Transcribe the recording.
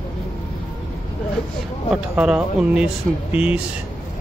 18, 19, 20।